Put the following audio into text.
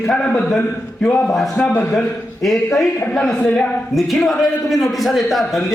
लिखाणाबद्दल किंवा भाषणाबद्दल एकही खटला नसलेल्या निखिल वागळेला तुम्ही नोटिसा देता. धंदे.